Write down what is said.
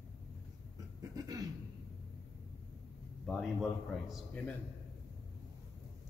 Body and blood of Christ. Amen.